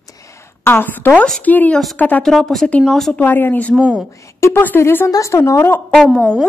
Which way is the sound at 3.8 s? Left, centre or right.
Centre.